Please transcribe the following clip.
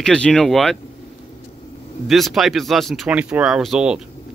Because you know what? This pipe is less than 24 hours old.